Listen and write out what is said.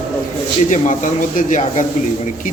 এই যে মাথার মধ্যে যে আঘাতগুলি, মানে কি?